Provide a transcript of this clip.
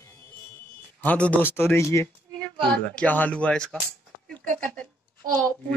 हाँ तो दोस्तों देखिए क्या हाल हुआ इसका। इसका कत्ल।